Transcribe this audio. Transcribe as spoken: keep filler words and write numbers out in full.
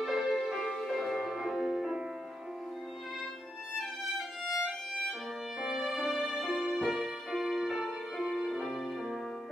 (no speech)